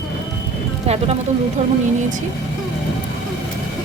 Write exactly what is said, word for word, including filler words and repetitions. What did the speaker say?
তো এতটা মতন রুট হরমোন নিয়ে নিয়েছি।